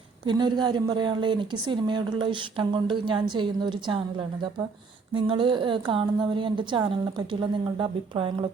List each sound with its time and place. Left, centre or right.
0.3 s a woman's voice: centre